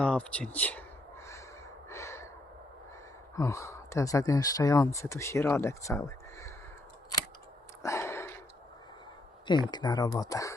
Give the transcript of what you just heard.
Obciąć. O, te zagęszczające tu środek cały. Piękna robota.